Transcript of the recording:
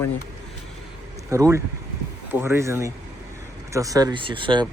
Руль погризений. Хоча в сервісі все.